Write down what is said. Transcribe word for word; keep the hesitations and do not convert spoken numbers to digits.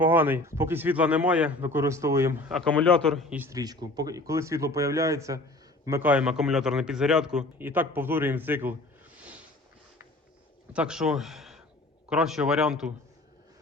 Поганий. Поки світла немає, використовуємо акумулятор і стрічку. Поки- Коли світло появляється, вмикаємо акумулятор на підзарядку і так повторюємо цикл. Так що кращого варіанту.